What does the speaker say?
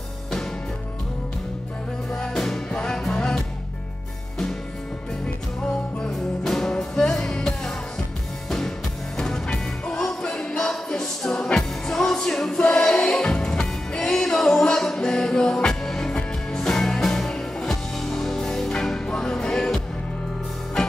Wearing black, black, black. Baby, don't worry nothing else. Open up this door, don't you play. Ain't no other man gonna make you feel the same. Wanna make.